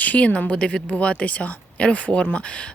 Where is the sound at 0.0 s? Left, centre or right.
Left.